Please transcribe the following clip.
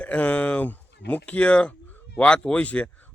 મુખ્ય વાત હોય છે.